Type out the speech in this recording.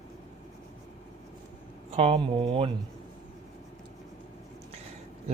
ข้อมูล